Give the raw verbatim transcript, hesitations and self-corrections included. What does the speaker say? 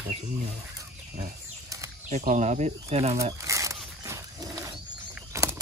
ใส่ถุงมือ ใส่ของแล้วเอาไปแช่น้ำไว้